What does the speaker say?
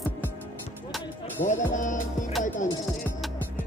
Bola ng Team Titans.